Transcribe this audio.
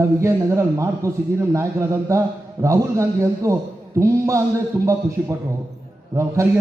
ವಿಜಯನಗರಲ್ಲಿ ಮಾಡಿ ತೋರಿಸಿದ್ದೀವಿ. ನಮ್ಮ ನಾಯಕರಾದಂಥ ರಾಹುಲ್ ಗಾಂಧಿ ಅಂತೂ ತುಂಬ ಅಂದರೆ ತುಂಬ ಖುಷಿಪಟ್ಟರು ಅವರು. ಖರ್ಗೆ.